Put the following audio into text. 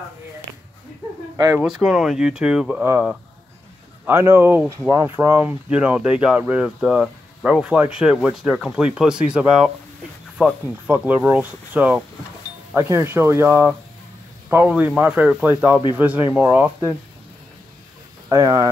Hey, what's going on YouTube? I know where I'm from, you know, they got rid of the rebel flag shit, which they're complete pussies about. Fucking fuck liberals. So, I can't show y'all probably my favorite place that I'll be visiting more often. And